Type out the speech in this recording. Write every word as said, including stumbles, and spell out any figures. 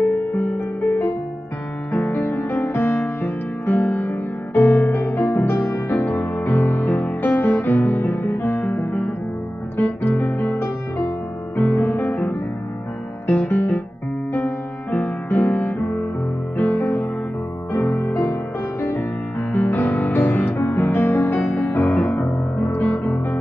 (no speech)